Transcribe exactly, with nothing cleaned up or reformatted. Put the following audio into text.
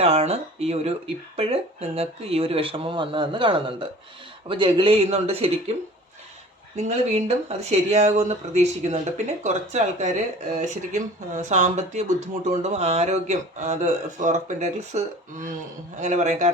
ആണ് ഈ ഒരു ഇപ്പോഴ് നിങ്ങൾക്ക് ഈ ഒരു വിഷമം വന്നതെന്ന് കാണുന്നുണ്ട്. അപ്പോൾ ജഗിൾ ചെയ്യുന്നുണ്ട് ശരിക്കും. നിങ്ങൾ വീണ്ടും അത് ശരിയാകുമെന്ന് പ്രതീക്ഷിക്കുന്നുണ്ട്. പിന്നെ കുറച്ച് ആൾക്കാർ ശരിക്കും സാമ്പത്തിക ബുദ്ധിമുട്ട് കൊണ്ടും ആരോഗ്യം, അത് four of pentacles അങ്ങനെ പറയാം. കാരണം.